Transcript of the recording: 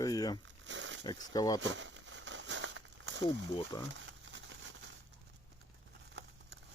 Це є екскаватор Кубота.